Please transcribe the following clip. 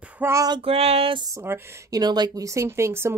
progress, or, you know, like we same thing, some